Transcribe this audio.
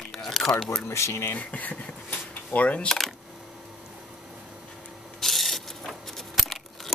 Cardboard machining. Orange.